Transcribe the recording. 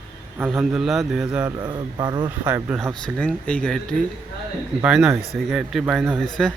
আলহামদুলিল্লাহ, 2012-র 5 ডোর half ceiling এই গাড়িটি বায়না হয়েছে। এই গাড়িটি বায়না হয়েছে।